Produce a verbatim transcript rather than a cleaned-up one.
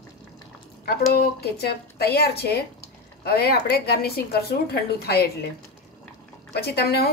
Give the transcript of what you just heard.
આપણો કેચઅપ તૈયાર છે. હવે આપણે ગાર્નિશિંગ કરશું ઠંડુ થાય એટલે. પછી તમને હું.